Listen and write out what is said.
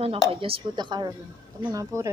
Okay, just put the caramel. Come on, put it.